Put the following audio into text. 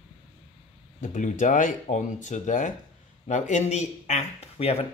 The blue dye onto there. Now in the app, we have an